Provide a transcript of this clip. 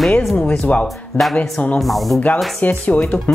Mesmo visual da versão normal do Galaxy S8,